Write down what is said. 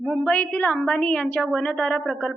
मुंबईतील अंबानी यांच्या वनतारा प्रकल्पात.